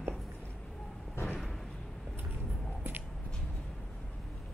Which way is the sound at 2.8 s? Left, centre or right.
Right.